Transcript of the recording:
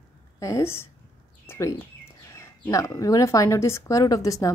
is 3. Now we're going to find out the square root of this number.